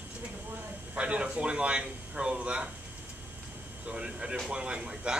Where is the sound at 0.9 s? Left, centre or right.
Centre.